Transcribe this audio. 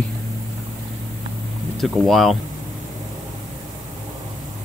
It took a while.